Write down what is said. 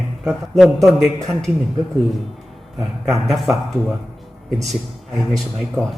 ก็เริ่มต้นในขั้นที่หนึ่งก็คือ การรับฝากตัวเป็นศิษย์ในสมัยก่อน